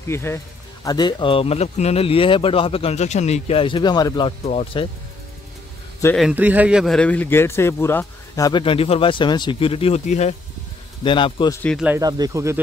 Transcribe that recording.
की है आधे, मतलब उन्होंने लिए है बट वहाँ पे कंस्ट्रक्शन नहीं किया, ऐसे भी हमारे प्लॉट्स है। तो एंट्री है ये भैरव हिल गेट से ये पूरा, यहाँ पे 24/7 सिक्योरिटी होती है। Then आपको स्ट्रीट लाइट आप देखोगे तो।